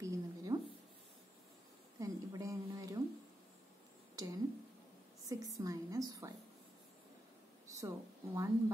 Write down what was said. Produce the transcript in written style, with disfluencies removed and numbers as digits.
P എന്ന് വരും. Then ഇവിടെ എങ്ങനെ വരും? 10, 6 minus 5. So 1.